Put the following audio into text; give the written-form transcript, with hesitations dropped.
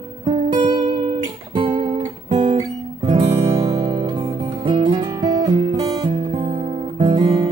(no speech)